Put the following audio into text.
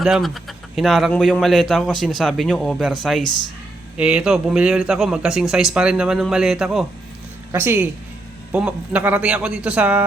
Madam, hinarang mo yung maleta ko kasi nasabi nyo oversize. Eh ito, bumili ulit ako, magkasing size pa rin naman ng maleta ko. Kasi nakarating ako dito sa